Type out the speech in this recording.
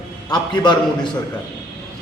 আপকি বার Modi সরকার।